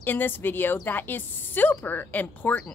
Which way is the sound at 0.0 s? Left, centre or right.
Left.